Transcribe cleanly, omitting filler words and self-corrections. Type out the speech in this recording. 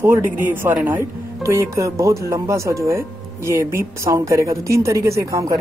4 degree Fahrenheit, तो एक बहुत लंबा सा जो है ये बीप साउंड करेगा। तो तीन तरीके से काम।